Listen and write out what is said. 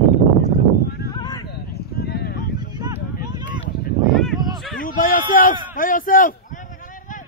You by yourself, by yourself.